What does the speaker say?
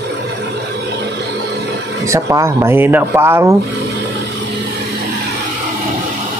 Isa pa, mahina pa ang.